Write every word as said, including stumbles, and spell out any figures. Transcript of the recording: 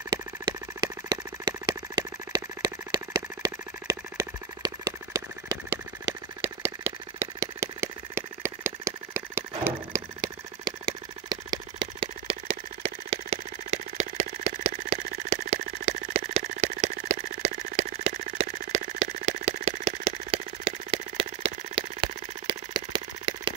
(no speech)